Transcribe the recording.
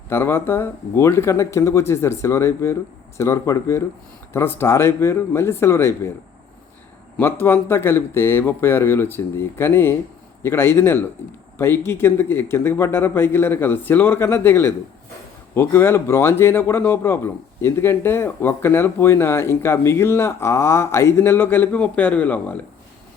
తర్వాత గోల్డ్ కన్నా కిందకు వచ్చేసారు, సిల్వర్ అయిపోయారు, సిల్వర్ పడిపోయారు, తర్వాత స్టార్ అయిపోయారు, మళ్ళీ సిల్వర్ అయిపోయారు. మొత్తం అంతా కలిపితే 36,000 వచ్చింది. కానీ ఇక్కడ 5 నెలలు పైకి కిందకి, కిందకి పడ్డారా పైకి వెళ్ళారా కాదు, సిల్వర్ కన్నా దిగలేదు. ఒకవేళ బ్రాంజ్ అయినా కూడా నో ప్రాబ్లం, ఎందుకంటే ఒక్క నెల పోయినా ఇంకా మిగిలిన ఆ 5 నెలల్లో కలిపి 36,000 అవ్వాలి.